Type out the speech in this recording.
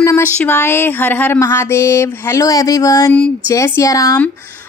नमः शिवाय, हर हर Mahadev. Hello everyone, जय सिया राम।